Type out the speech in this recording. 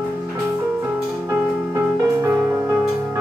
(no speech)